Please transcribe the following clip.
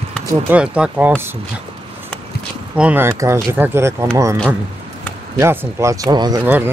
To je takva osoba. Ona je, kaže, kak je rekla moja mama, ja sam plaćala za Gordana.